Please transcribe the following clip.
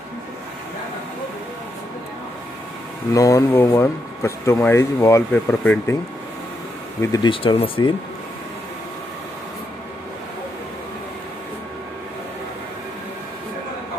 Non-woven customized wallpaper printing with digital machine.